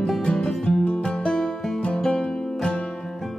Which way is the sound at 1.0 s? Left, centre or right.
Centre.